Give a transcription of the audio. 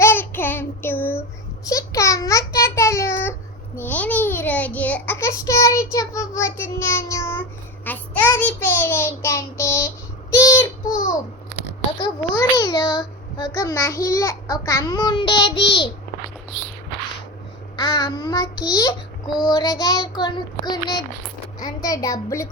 Welcome to Chikkamma కథలు. నేను ఈరోజు ఒక స్టోరీ చెప్పబోతున్నాను. ఆ స్టోరీ పేరేంటంటే తీర్పు. ఒక ఊరిలో ఒక మహిళ, ఒక అమ్మ ఉండేది. ఆ అమ్మకి కూరగాయలు కొనుక్కునే అంత డబ్బులు.